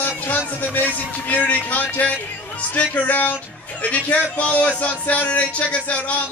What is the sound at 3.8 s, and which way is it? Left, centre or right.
Music, left.